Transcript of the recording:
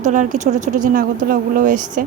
আর কি ছোটো ছোটো যে নাগরদোলা ওগুলোও এসছে।